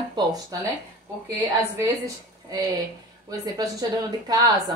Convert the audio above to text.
Posta, né? Porque às vezes, por exemplo, a gente é dona de casa.